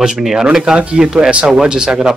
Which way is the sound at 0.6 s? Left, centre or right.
Right.